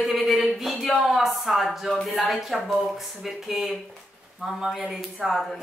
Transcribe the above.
Dovete vedere il video assaggio della vecchia box perché mamma mia le risate.